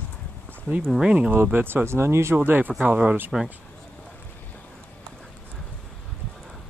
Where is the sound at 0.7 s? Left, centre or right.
Right.